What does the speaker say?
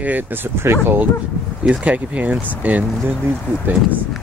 It's pretty cold. These khaki pants and then these blue things.